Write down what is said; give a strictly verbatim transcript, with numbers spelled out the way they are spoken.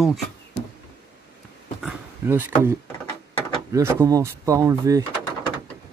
Donc là, ce que là je commence par enlever.